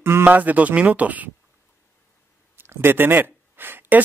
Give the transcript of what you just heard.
más de 2 minutos. Detener. Es